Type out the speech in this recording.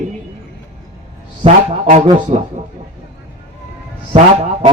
7 ऑगस्टला, 7.